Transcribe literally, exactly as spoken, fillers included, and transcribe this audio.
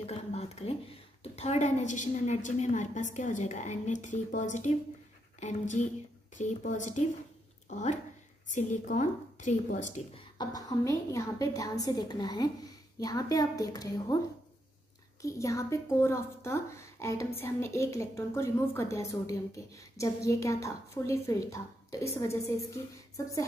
अगर हम बात करें तो third ionisation energy में हमारे पास क्या हो जाएगा, N A three positive, M G three positive और silicon three positive. अब हमें यहाँ पे ध्यान से देखना है, यहाँ पे आप देख रहे हो कि यहाँ पे core of the atom से हमने एक इलेक्ट्रॉन को रिमूव कर दिया सोडियम के, जब ये क्या था, फुली फिल्ड था, तो इस वजह से इसकी सबसे।